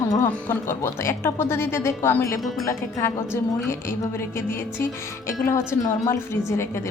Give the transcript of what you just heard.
সংরক্ষণ করব। তো একটা পদ্ধতিতে দেখো আমি লেবুগুলোকে কাগজে মুড়িয়ে এইভাবে রেখে দিয়েছি। এগুলো হচ্ছে নর্মাল ফ্রিজে রেখে দেবো।